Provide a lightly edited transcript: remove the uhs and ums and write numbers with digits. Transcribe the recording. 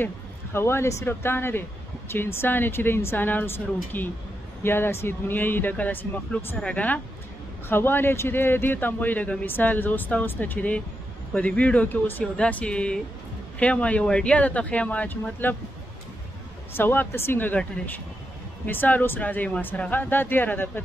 ښه والی صرف دا نه دی چې انسان چې د انسانانو سره وکړي یا داسې دنیایي لکه داسې مخلوق سره که نه. ښه والی چې دی دې ته هم وایي. لکه مثال زه اوس تاسو ته چې دی په دې ویډیو کې اوس یو داسې ښیم، یو ایډیا درته ښیم چې مطلب ثواب ته څنګه ګټلی شي. مثال اوس راځئ ما سره، دا ډېره ده.